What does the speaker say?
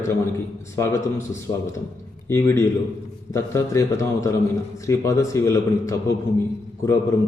కార్యక్రమానికి స్వాగతం, సుస్వాగతం. ఈ వీడియోలో దత్తాత్రేయ ప్రథమావతారమైన శ్రీపాద శ్రీవల్లభుని తపోభూమి కురువాపురం.